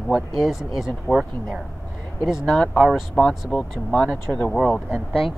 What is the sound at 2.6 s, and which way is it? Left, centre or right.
Speech, centre.